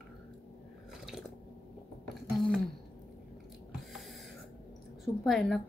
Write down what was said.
Sumpah enak.